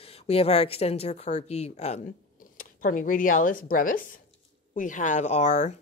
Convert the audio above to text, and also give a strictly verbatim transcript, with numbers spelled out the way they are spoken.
We have our extensor carpi, um, pardon me, radialis brevis. We have our